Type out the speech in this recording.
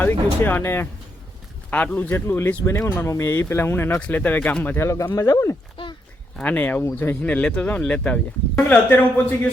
આવી ગયું છે અને આટલું જેટલું લિસ્ટ બનાવ્યું ને મારી મમ્મી, એ પેલા હું ને નક્ષ લેતા આવે ગામમાંથી. હાલો, ગામમાં જાવ ને, આને આવું જોઈએ, એને લેતો જાઉં ને લેતા આવીએ. એટલે અત્યારે હું પહોંચી ગયો.